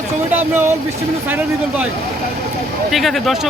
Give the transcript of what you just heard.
ছবিটা আপনি অল বিশ্ব মিনিট সাইডে দিবেন ভাই। ঠিক আছে দর্শক।